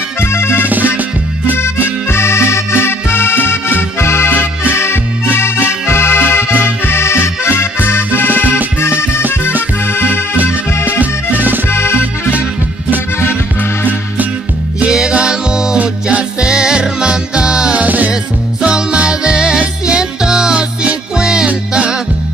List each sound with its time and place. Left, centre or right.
0.2 s music: left
0.7 s music: right
2.0 s music: left
4.3 s music: left
7.9 s music: left
9.9 s music: left
11.3 s music: right
11.7 s music: left
12.0 s music: right
14.9 s music: centre
17.7 s music: right
18.6 s music: centre